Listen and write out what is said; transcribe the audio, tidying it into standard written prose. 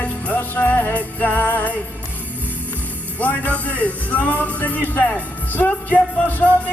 Proszę kraj. Moi drodzy, słowo sceniczne, zróbcie porządek.